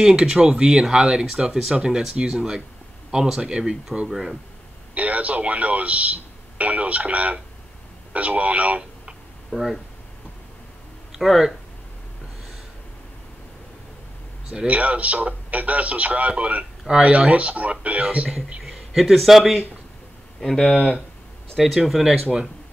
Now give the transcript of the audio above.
And Control V and highlighting stuff is something that's used in like almost like every program. Yeah, it's a Windows command. It's well known. Right. All right. Is that it? Yeah, so hit that subscribe button. All right, y'all. Hit some more videos. Hit the subby and stay tuned for the next one.